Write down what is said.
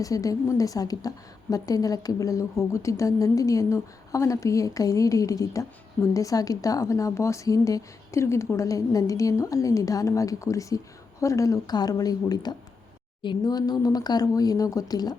ಎಸೆದೇ ಮುಂದೆ ಸಾಗಿದ್ದ. ಮತ್ತೆ ನೆಲಕ್ಕೆ ಬೀಳಲು ಹೋಗುತ್ತಿದ್ದ ನಂದಿನಿಯನ್ನು ಅವನ PA ಕೈನೀಡಿ ಹಿಡಿದಿದ್ದ. ಮುಂದೆ ಸಾಗಿದ್ದ ಅವನ ಬಾಸ್ ಹಿಂದೆ ತಿರುಗಿದ ಕೂಡಲೇ ನಂದಿನಿಯನ್ನು ಅಲ್ಲೇ ನಿಧಾನವಾಗಿ ಕೂರಿಸಿ ಹೊರಡಲು ಕಾರು ಬಳಿ ಓಡಿದ್ದ. ಹೆಣ್ಣು ಅನ್ನೋ ಮಮಕಾರವೋ ಏನೋ ಗೊತ್ತಿಲ್ಲ.